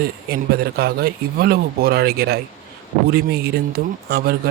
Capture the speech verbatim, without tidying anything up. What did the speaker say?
என்பதற்காக இவ்வளவு போராடுகிறாய். உரிமை இருந்தும் அவர்கள்.